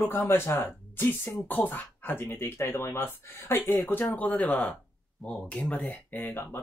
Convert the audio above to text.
録販売者実践講座始めていきたいと思います。はい、こちらの講座では、もう現場で、頑張っ